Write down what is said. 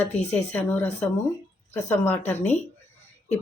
తీసేసాను రసం వాటర్ని.